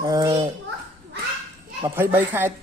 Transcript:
23ខែ។